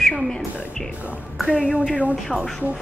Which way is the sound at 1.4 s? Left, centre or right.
Right.